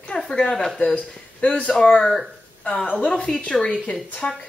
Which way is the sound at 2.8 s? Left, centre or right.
Left.